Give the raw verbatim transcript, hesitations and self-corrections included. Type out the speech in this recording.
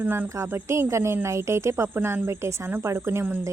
కాబట్టి ఇంకా నేను నైట్ అయితే పప్పు నానబెట్టేశాను పడుకునే ముందే.